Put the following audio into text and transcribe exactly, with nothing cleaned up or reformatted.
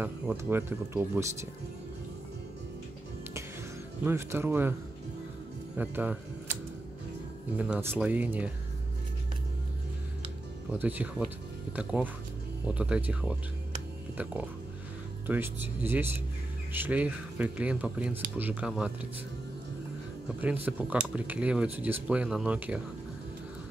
Вот в этой вот области. Ну и второе, это именно отслоение вот этих вот пятаков, вот от этих вот пятаков. То есть здесь шлейф приклеен по принципу ЖК матрицы. По принципу, как приклеиваются дисплеи на Nokia.